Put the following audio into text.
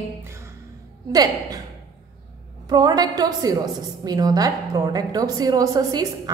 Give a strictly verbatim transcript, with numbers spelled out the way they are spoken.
Then product of zeros. We know that product of zeros is.